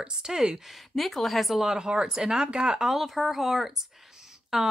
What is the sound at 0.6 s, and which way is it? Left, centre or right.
A woman's voice, centre.